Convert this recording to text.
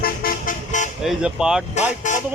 এই যে পাট ভাই কত?